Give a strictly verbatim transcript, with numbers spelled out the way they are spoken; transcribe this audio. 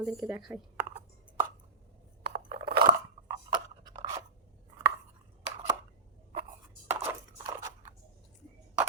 তোমাদেরকে দেখাই।